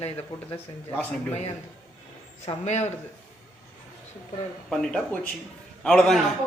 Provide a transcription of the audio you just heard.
இதை போட்டு தான் செஞ்சேன். வாசனை எப்படி வருது? செம்மையாக வருது, சூப்பராக இருக்கும். பண்ணிட்டா போச்சு, அவ்வளோதாங்க.